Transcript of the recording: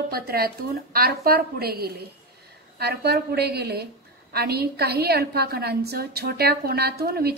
पत्र्यातून आरपार पुढे गेले, आरपार पुढे गेले आणि काही अल्फा कणांचं छोट्या कोणातून.